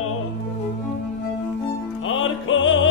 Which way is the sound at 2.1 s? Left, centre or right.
Left.